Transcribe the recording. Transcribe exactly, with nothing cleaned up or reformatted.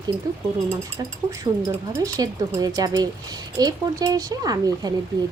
কিন্তু গরুর মাংসটা খুব সুন্দরভাবে সেদ্ধ হয়ে যাবে। এই পর্যায়ে এসে আমি এখানে দিয়ে